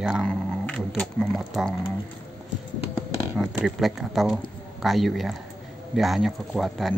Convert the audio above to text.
Yang untuk memotong triplek atau kayu ya. Dia hanya kekuatan.